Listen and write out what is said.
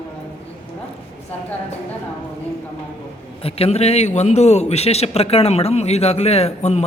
ಕೂಡ ಸರ್ಕಾರದಿಂದ ನಾವು ನೇಮಕ ಮಾಡಿಕೊಡ್ತೀವಿ. ಯಾಕೆಂದರೆ ಈ ಒಂದು ವಿಶೇಷ ಪ್ರಕರಣ ಮೇಡಮ್, ಈಗಾಗಲೇ ಒಂದು.